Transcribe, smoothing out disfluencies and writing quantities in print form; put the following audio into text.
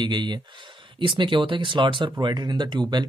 गई है। इसमें क्या होता है कि slots are provided in the tube well।